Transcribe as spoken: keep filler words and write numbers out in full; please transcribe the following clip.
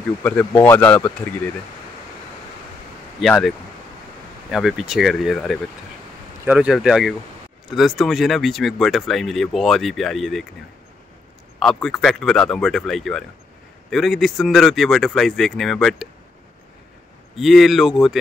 के ऊपर से बहुत ज़्यादा पत्थर गिरे थे। यहाँ देखो, यहाँ पे पीछे कर दिए सारे पत्थर। चलो चलते आगे को। तो दोस्तों मुझे ना बीच में एक बटरफ्लाई मिली है, बहुत ही प्यारी है देखने में। आपको एक फैक्ट बताता हूँ बटरफ्लाई के बारे में। देखो ना कितनी सुंदर होती है बटरफ्लाइज देखने में, बट ये लोग होते